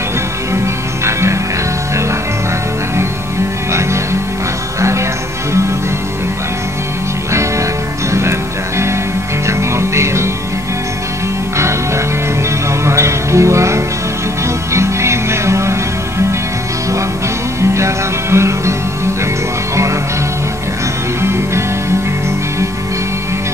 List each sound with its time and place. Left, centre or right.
3.7 s music: right
8.1 s music: right
11.5 s music: right
17.6 s music: right
21.2 s music: right